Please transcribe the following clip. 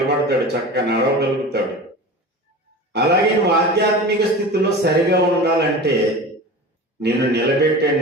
నిలబడతాడు, చక్కగా నడవగలుగుతాడు. అలాగే నువ్వు ఆధ్యాత్మిక స్థితిలో సరిగా ఉండాలంటే నిన్ను నిలబెట్టే.